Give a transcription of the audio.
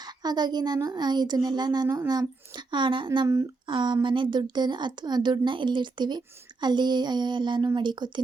ಹಾಗಾಗಿ ನಾನು ಇದನ್ನೆಲ್ಲ ನಾನು ಹಣ ನಮ್ಮ ಮನೆ ದುಡ್ಡು ಅಥವಾ ದುಡ್ಡನ್ನ ಎಲ್ಲಿಡ್ತೀವಿ ಅಲ್ಲಿ ಎಲ್ಲನೂ ಮಡಿಕೋತೀನಿ.